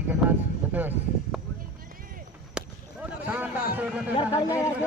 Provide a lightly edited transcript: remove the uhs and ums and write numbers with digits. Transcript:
गेंदबाज मुकेश शानदार।